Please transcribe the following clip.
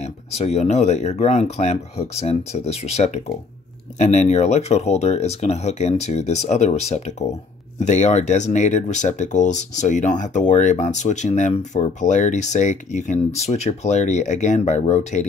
So you'll know that your ground clamp hooks into this receptacle. And then your electrode holder is going to hook into this other receptacle. They are designated receptacles, so you don't have to worry about switching them for polarity's sake. You can switch your polarity again by rotating.